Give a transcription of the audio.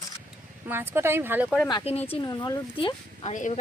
মাছ কটা আমি ভালো করে মাখিয়ে নিয়েছি নুন হলুদ দিয়ে। আর এবার।